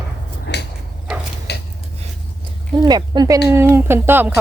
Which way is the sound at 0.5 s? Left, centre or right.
Left.